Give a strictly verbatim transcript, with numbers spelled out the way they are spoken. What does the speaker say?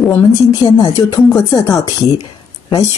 我们今天呢，就通过这道题来学。